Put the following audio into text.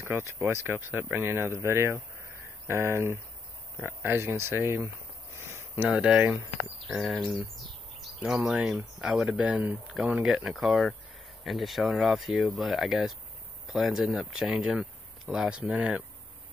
Culture Boy Scopes up, bringing you another video, and as you can see, another day. And normally I would have been going and getting a car and just showing it off to you, but I guess plans ended up changing last minute.